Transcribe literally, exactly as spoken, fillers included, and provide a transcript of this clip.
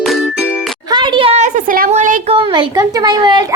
Hi dears, അസ്സലാമു അലൈക്കും. Welcome to my world.